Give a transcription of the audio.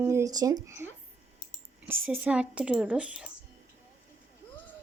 İçin sesi arttırıyoruz.